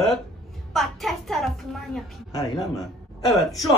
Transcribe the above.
Bak ters tarafından yapayım. Ha öyle mi? Evet şu an.